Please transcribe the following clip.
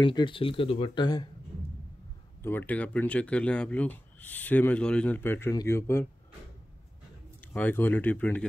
Printed silk का दुपट्टा है, दुपट्टे का प्रिंट चेक कर लें आप लोग, same as original pattern के ऊपर high quality print के।